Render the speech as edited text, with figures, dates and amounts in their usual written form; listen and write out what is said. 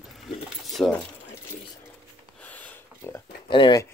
So, yeah. Anyway,